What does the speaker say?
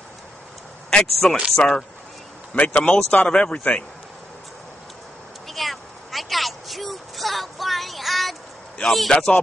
Excellent, sir. Make the most out of everything. I got two pop. That's all.